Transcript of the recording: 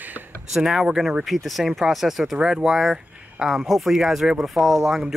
So now we're going to repeat the same process with the red wire. Hopefully you guys are able to follow along. I'm